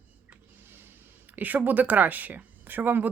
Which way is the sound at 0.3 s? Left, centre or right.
Right.